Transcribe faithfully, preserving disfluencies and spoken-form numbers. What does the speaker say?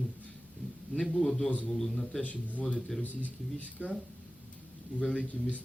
Не було дозволу на те, щоб вводити російські війська у великі міста.